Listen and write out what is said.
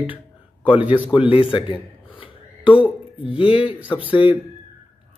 Colleges को ले सकें। तो ये सबसे